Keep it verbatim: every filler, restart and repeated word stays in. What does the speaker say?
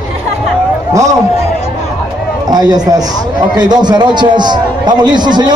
¿No? Ahí ya estás. Ok, dos jarochas. ¿Estamos listos, señor?